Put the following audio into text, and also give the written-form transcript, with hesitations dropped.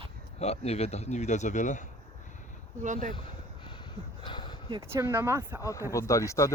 A, nie widać za wiele. Wygląda jak ciemna masa. O, teraz. W oddali stadion.